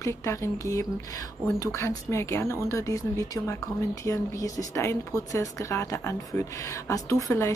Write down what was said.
Darin geben und du kannst mir gerne unter diesem Video mal kommentieren, wie sich dein Prozess gerade anfühlt, was du vielleicht